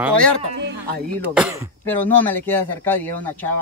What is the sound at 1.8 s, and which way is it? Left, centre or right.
Speech, centre.